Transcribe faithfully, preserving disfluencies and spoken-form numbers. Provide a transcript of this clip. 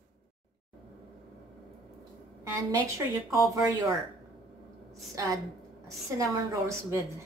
And make sure you cover your uh, cinnamon rolls with